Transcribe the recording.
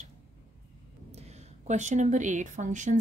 Question number 8, functions.